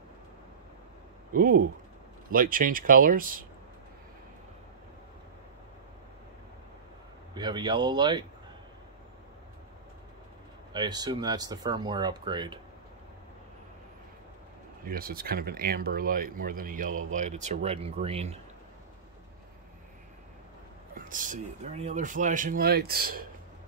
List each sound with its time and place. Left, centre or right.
1.3 s speech: right
7.3 s speech: centre
10.7 s speech: centre
14.9 s speech: right
20.9 s speech: right